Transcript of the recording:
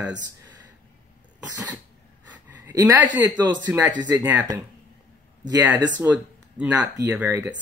Imagine if those two matches didn't happen. Yeah, this would not be a very good